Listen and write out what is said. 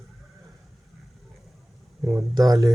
От, далі.